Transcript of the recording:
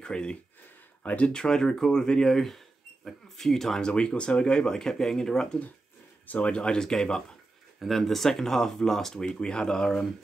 Crazy. I did try to record a video a few times a week or so ago, but I kept getting interrupted, so I just gave up. And then the second half of last week, we had our